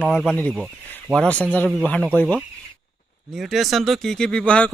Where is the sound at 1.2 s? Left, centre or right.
Centre.